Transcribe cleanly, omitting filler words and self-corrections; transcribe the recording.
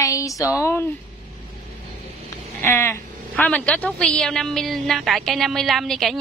Cây số thôi mình kết thúc video 50 tại cây 55 đi cả nhà.